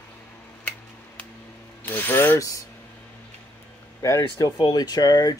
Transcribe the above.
Reverse. Battery's still fully charged.